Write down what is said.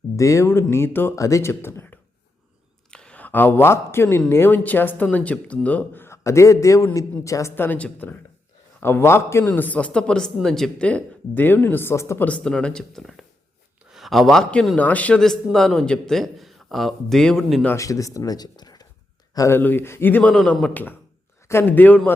దేవుడు నీతో అదే చెప్తున్నాడు. ఆ వాక్యం నిన్నేమని చేస్తుందని చెప్తుందో అదే దేవుడు నిన్ను చేస్తానని చెప్తున్నాడు. ఆ వాక్యం నిన్ను స్వస్థపరుస్తుందని చెప్తే దేవుడు నిన్ను స్వస్థపరుస్తున్నాడని చెప్తున్నాడు. ఆ వాక్యం నిన్ను ఆశీర్వదిస్తున్నాను అని చెప్తే ఆ దేవుడు నిన్ను ఆశీర్వదిస్తున్నాడని చెప్తున్నాడు. హల్లెలూయా. ఇది మనం నమ్మట్లా, కానీ దేవుడు.